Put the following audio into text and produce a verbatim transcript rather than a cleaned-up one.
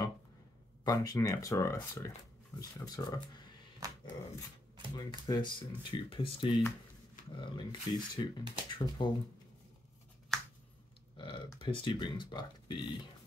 Banishing the Apsara, sorry, the Apsara. Um, link this into Pisty, uh, link these two into triple. Uh, Pisty brings back the